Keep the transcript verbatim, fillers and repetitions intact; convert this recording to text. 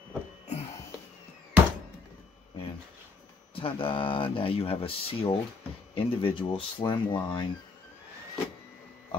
And ta-da! Now you have a sealed individual slim line.